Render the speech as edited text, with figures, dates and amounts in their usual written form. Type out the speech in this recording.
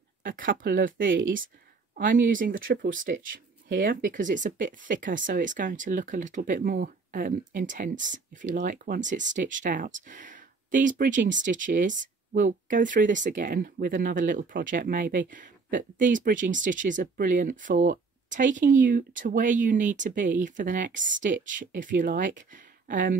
A couple of these. I'm using the triple stitch here because it's a bit thicker, so it's going to look a little bit more intense, if you like, once it's stitched out. These bridging stitches, we'll go through this again with another little project maybe, but these bridging stitches are brilliant for taking you to where you need to be for the next stitch, if you like.